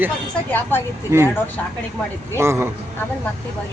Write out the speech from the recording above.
ದಿವಸ ಗ್ಯಾಪ್ ಆಗಿತ್ತು, 2 ವರ್ಷ ಆ ಕಡೆಗೆ ಮಾಡಿದ್ವಿ. ಹಾಂ ಹಾಂ ಆಮೇಲೆ ಮತ್ತೆ ಇವಾಗ.